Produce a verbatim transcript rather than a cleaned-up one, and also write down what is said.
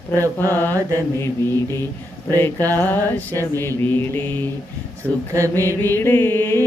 പ്രഭാതമെവിടെ, പ്രകാശമെവിടെ, സുഖമെവിടെ?